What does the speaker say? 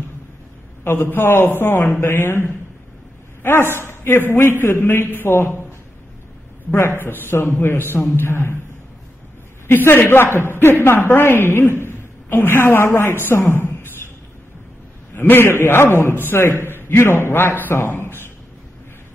Of the Paul Thorn Band asked if we could meet for breakfast somewhere sometime. He said he'd like to pick my brain on how I write songs. Immediately I wanted to say, you don't write songs.